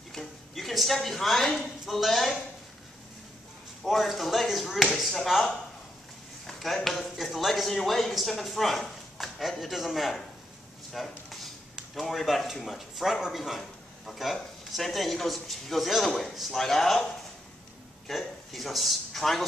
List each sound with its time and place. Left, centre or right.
0.1 s speech: centre
3.8 s speech: centre
10.9 s a sound: centre
11.9 s speech: centre
18.0 s speech: centre